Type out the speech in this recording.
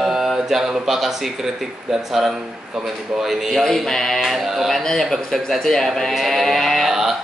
Jangan lupa kasih kritik dan saran komen di bawah ini. Yoi men, Ya. Komennya yang bagus-bagus aja ya men. Bagus aja ya.